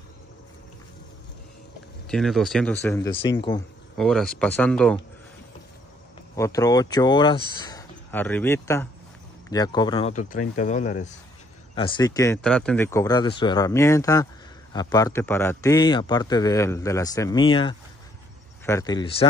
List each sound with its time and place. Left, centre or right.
2.0 s a man's voice: centre
3.9 s speech: centre
6.3 s a man's voice: centre